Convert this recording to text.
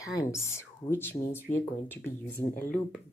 Times, which means we are going to be using a loop.